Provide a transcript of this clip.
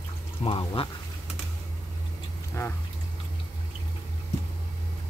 Mờ quá.